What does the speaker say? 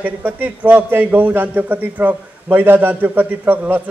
कति ट्रक चाहिँ गहुँ जान्थ्यो, कति ट्रक मैदा जान्थ्यो, कति ट्रक लसुन।